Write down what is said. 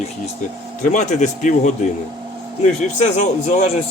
Їх їсти. Тримати десь півгодини. Ну і все в залежності.